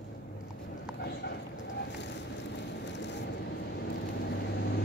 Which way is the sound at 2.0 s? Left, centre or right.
Left.